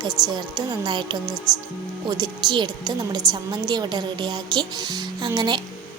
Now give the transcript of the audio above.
ചേർത്ത് നന്നായിട്ടൊന്ന് ഒതുക്കിയെടുത്ത് നമ്മുടെ ചമ്മന്തി ഇവിടെ റെഡിയാക്കി. അങ്ങനെ.